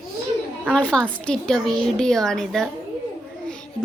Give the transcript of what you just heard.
നമ്മൾ ഫസ്റ്റ് ഇട്ട വീഡിയോ ആണിത്.